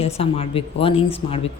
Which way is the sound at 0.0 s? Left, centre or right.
Left.